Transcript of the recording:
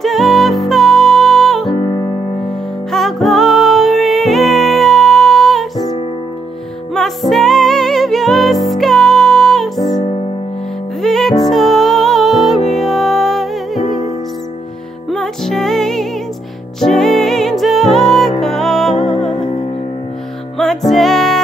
Wonderful, how glorious, my Savior's scars, victorious. My chains are gone. My debt.